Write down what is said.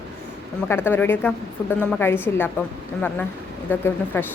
നമുക്ക് അടുത്ത പരിപാടിയൊക്കെ ഫുഡൊന്നും നമ്മൾ കഴിച്ചില്ല. അപ്പം ഞാൻ പറഞ്ഞ ഇതൊക്കെ ഒന്ന് ഫ്രഷ്.